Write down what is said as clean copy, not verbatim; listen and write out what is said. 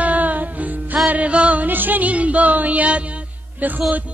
پروانه چنین باید به خود.